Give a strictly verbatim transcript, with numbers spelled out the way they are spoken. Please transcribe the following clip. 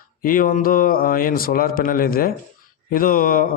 ಈ ಒಂದು ಏನು ಸೋಲಾರ್ ಪ್ಯಾನಲ್ ಇದೆ, ಇದು.